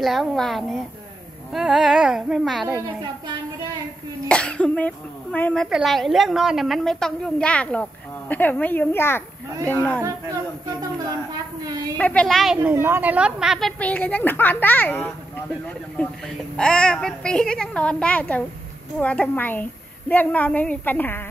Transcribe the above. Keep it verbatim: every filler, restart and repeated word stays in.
แล้วเมื่อวานนี้ เออ ไม่มาได้ไง สับการไม่ได้คืนนี้ ไม่ไม่ไม่เป็นไร เรื่องนอนเนี่ยมันไม่ต้องยุ่งยากหรอก ไม่ยุ่งยากเรื่องนอน แค่เรื่องกิน ก็ต้องนอนพักไง ไม่เป็นไรหนูนอนในรถมาเป็นปีก็ยังนอนได้ นอนในรถยังนอนปีน เออ เป็นปีก็ยังนอนได้แต่กลัวทำไม เรื่องนอนไม่มีปัญหา